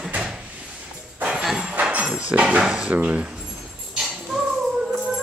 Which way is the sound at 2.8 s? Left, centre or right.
Right.